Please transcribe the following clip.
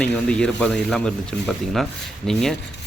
நீங்கள் வந்து ஈரப்பதம் இல்லாமல் இருந்துச்சுன்னு பார்த்தீங்கன்னா நீங்கள்.